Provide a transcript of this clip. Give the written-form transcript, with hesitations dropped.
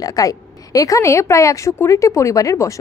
এলাকায়। এখানে প্রায় 120টি পরিবারের বসবাস।